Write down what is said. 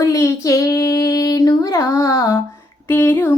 కొలిచేనురా.